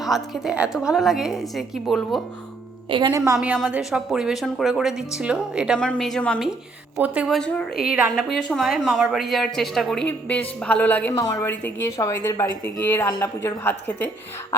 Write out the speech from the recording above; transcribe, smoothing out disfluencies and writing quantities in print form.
ভাত খেতে এত ভালো লাগে যে কি বলবো। এখানে মামি আমাদের সব পরিবেশন করে করে দিচ্ছিল। এটা আমার মেজো মামি। প্রত্যেক বছর এই রান্না পুজোর সময় মামার বাড়ি যাওয়ার চেষ্টা করি, বেশ ভালো লাগে মামার বাড়িতে গিয়ে সবাইদের বাড়িতে গিয়ে রান্না পুজোর ভাত খেতে।